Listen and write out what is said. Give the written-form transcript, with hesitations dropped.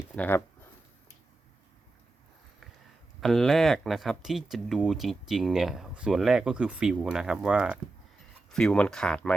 นะครับ อันแรกนะครับที่จะดูจริงๆเนี่ยส่วนแรกก็คือฟิวส์นะครับว่า ฟิวส์มันขาดไหม